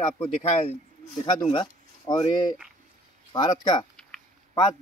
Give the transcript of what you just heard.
आपको दिखा दूंगा। और ये भारत का 5।